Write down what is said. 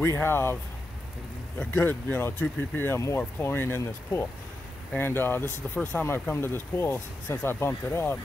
We have a good, 2 ppm more of chlorine in this pool. And this is the first time I've come to this pool since I bumped it up.